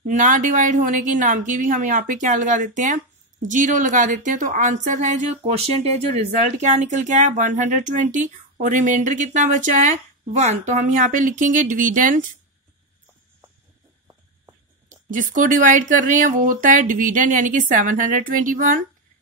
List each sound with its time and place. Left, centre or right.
0.0 s speech: right
14.9 s speech: right